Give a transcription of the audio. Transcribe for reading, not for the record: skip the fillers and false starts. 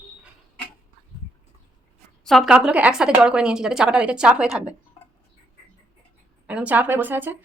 সব কাপগুলোকে একসাথে জড়ো করে নিয়েছি যাতে চাপাটা এটা চাপ হয়ে থাকবে, একদম চাপ হয়ে বসে আছে।